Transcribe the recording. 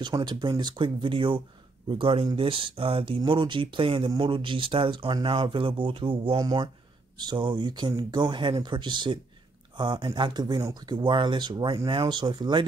Just wanted to bring this quick video regarding this. The Moto G Play and the Moto G Stylus are now available through Walmart, so you can go ahead and purchase it and activate on Cricket Wireless right now. So if you like